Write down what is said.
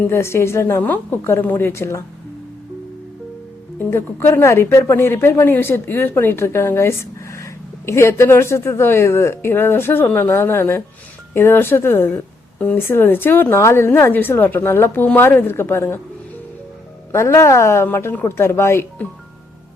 இந்த ஸ்டேஜில் நாம குக்கரை மூடி வச்சிடலாம். இந்த குக்கரை நான் ரிப்பேர் பண்ணி ரிப்பேர் பண்ணி யூஸ் பண்ணிட்டு இருக்கேன் கைஸ். இது எத்தனை வருஷத்துதோ இது 20 வருஷம் சொன்னேன்னா நான் 20 வருஷத்து விசில் வந்துச்சு. ஒரு 4லேருந்து 5 விசில் வரட்டும். நல்லா பூ மாதிரி வந்திருக்க பாருங்க. நல்லா மட்டன் கொடுத்தாரு பாய்.